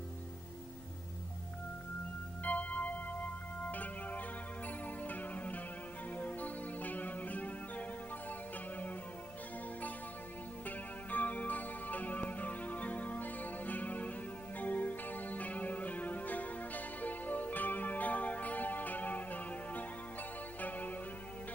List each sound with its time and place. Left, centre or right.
2.4 s music: left
11.1 s music: left